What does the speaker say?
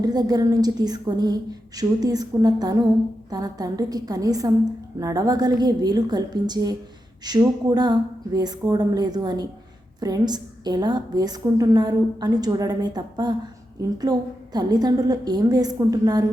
దగ్గర నుంచి తీసుకొని షూ తీసుకున్న తను తన తండ్రికి కనీసం నడవగలిగే వీలు కల్పించే షూ కూడా వేసుకోవడం లేదు అని. ఫ్రెండ్స్ ఎలా వేసుకుంటున్నారు అని చూడడమే తప్ప ఇంట్లో తల్లిదండ్రులు ఏం వేసుకుంటున్నారు?